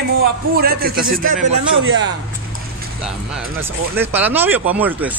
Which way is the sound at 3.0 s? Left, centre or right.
Centre.